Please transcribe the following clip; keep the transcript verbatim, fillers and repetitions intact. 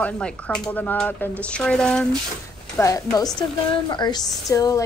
And like crumble them up and destroy them. But most of them are still like